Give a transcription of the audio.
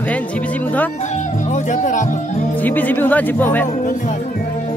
भेन झिपी झिपी उधो। झिपी झिपी उधो झिपो भे।